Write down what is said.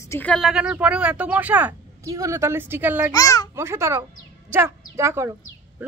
Sticker লাগানোর পরেও এত মশা, কি হলো তাহলে? স্টিকার লাগিয়ে মশা তাড়াও, যা যা করো।